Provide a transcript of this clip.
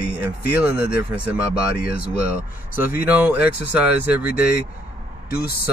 And feeling the difference in my body as well. So if you don't exercise every day, do some.